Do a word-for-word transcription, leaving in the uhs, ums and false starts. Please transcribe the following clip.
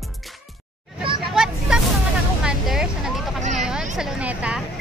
What's up mga ka-commander? So nandito kami ngayon sa Luneta.